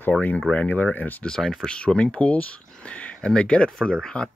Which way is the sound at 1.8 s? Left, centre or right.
Left.